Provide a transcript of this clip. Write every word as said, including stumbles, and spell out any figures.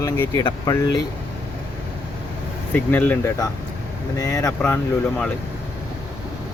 കയറ്റി ഇടപ്പള്ളി സിഗ്നലിലുണ്ട് കേട്ടോ. നേരെ അപ്പുറമാണ് ലുലു മാള്.